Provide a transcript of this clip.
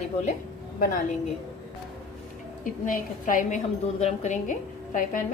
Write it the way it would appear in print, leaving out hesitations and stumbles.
बोले बना लेंगे। इतने फ्राई में हम दूध गर्म करेंगे फ्राई पैन में।